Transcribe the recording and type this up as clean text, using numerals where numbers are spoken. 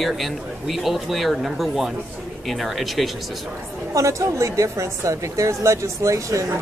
And we ultimately are number one in our education system. On a totally different subject, there's legislation.